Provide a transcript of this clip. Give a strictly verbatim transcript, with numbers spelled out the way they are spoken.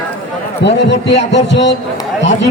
পরবর্তী আকর্ষণ হাজি।